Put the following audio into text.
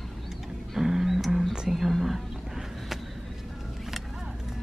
I don't see how much.